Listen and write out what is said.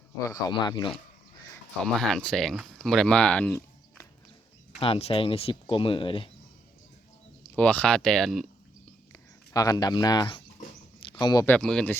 ว่าเข้ามาพี่น้อง เข้ามาฮ้านแสง บ่ได้มาอันฮ้านแสงใน 10 กว่ามื้อเด้ เพราะว่าคาแต่อันพากันดำนา ของบ่าวแป๊บมื้ออื่น